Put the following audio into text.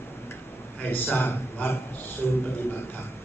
ให้สร้างวัดศูนย์ปฏิบัติธรรม